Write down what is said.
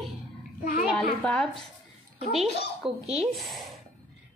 Lollipops, ఇది cookies.